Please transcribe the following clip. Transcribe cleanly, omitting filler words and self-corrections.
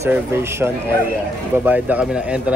Reservation area. Babayad na kami ng entrance.